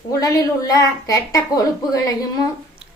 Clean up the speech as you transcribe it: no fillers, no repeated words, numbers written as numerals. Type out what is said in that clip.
உடலில் உள்ள கெட்ட கொழுப்புகளையும்.